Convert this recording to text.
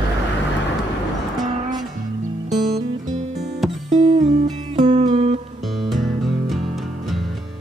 (no speech)